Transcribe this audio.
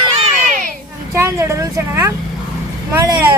நம்ம சேனலோட ரூல்ஸ் என்னன்னா, முதல்ல.